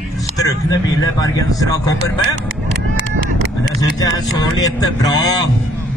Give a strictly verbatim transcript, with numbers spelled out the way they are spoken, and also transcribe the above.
Strøkne biler bergensere kommer med. Men jeg syns jeg så litt bra.